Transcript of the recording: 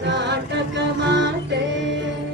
Karnataka Mate.